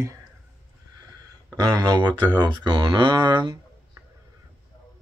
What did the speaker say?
I don't know what the hell's going on.